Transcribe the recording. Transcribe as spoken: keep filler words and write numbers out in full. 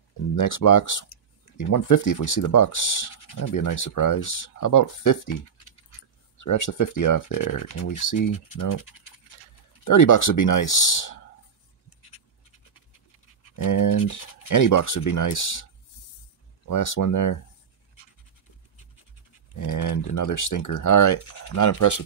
In the next box, the one fifty if we see the bucks. That'd be a nice surprise. How about fifty? Scratch the fifty off there. Can we see? No. thirty bucks would be nice. And any bucks would be nice. Last one there. And another stinker. All right. Not impressed with